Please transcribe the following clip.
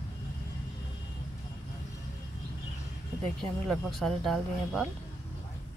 देखिए हमने लगभग सारे डाल दिए हैं बाल।